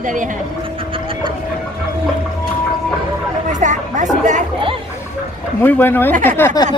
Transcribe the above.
De viajar. ¿Cómo está? ¿Va a sudar? Muy bueno, ¿eh?